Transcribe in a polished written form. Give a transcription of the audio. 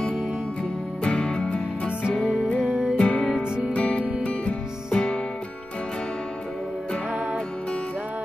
Still your tears, but I.